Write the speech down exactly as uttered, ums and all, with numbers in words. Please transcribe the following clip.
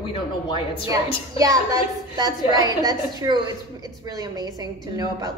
We don't know why it's yeah. right. Yeah, that's that's Yeah. right. That's true. It's it's really amazing to know about.